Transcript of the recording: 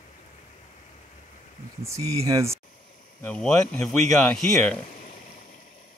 You can see he has... Now what have we got here?